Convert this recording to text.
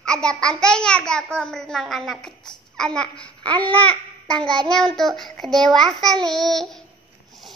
Ada pantainya, ada kolam renang anak kecil, anak-anak, tangganya untuk kedewasa nih.